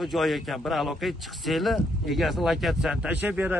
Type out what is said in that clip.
Joy ekan, bir aloqaga chiqsanglar, egasi lokatsiyani tashlab beradi.